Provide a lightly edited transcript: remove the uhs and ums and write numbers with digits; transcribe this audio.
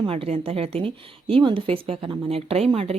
ಮಾಡಿರಿ ಅಂತ ಹೇಳ್ತೀನಿ. ಈ ಒಂದು ಫೇಸ್ ಪ್ಯಾಕನ್ನು ಮನ್ಯಾಗ ಟ್ರೈ ಮಾಡಿರಿ.